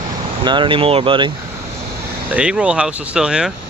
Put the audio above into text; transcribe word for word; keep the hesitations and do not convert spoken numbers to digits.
Not anymore, buddy. The egg roll house is still here.